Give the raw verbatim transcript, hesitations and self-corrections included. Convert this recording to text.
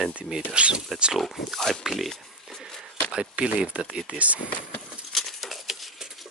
Centimeters. Let's look. I believe. I believe that it is.